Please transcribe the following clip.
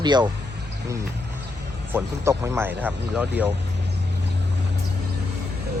เดียว ฝนเพิ่งตกใหม่ๆนะครับนี่ล้อเดียว